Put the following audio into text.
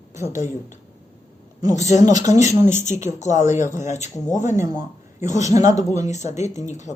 Продають. Ну, в зерно ж, звісно, не стільки вклали, як в гречку, мови нема. Його ж не треба було ні садити, ні.